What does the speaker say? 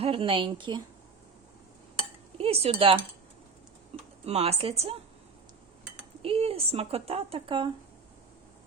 Гарненькі. І сюди маслиця. І смакота така.